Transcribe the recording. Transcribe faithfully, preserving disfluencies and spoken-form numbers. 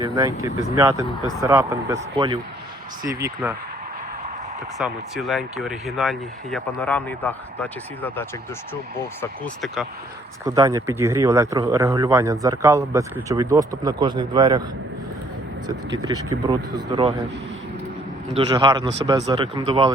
Рівненькі, без м'ятин, без царапин, без сколів. Всі вікна так само ціленькі, оригінальні. Є панорамний дах, датчик світла, датчик дощу, Bose акустика, складання, підігрів, електрорегулювання дзеркал, безключовий доступ на кожних дверях. Це такий трішки бруд з дороги. Дуже гарно себе зарекомендували.